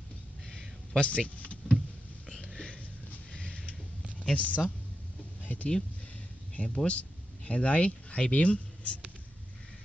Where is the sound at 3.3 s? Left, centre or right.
Left.